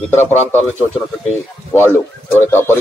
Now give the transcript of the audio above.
ఇతర ప్రాంతాల నుంచి వచ్చినటువంటి వాళ్ళు ఎవరైతే.